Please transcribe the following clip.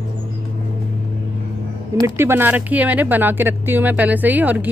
मिट्टी बना रखी है मैंने, बना के रखती हूँ मैं पहले से ही, और घी।